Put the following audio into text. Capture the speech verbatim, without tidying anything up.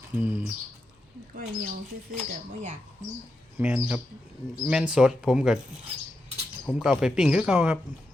อืม ก้อยเหนียวซื่อๆแต่บ่อยาก แม่นครับ แม่นสดผมก็ผมก็เอาไปปิ้งคือเก่าครับ